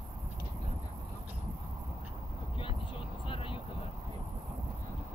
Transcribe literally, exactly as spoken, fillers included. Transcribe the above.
Occhio diciotto, Sara, aiuto.